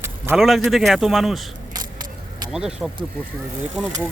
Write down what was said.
ভালো লাগছে দেখে এত মানুষ। আমাদের সবচেয়ে প্রশ্ন যে কোনো।